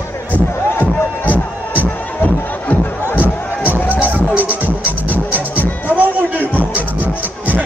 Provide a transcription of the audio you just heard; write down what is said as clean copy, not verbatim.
Kabongo.